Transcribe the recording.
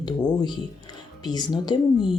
Довгі, пізно темніє.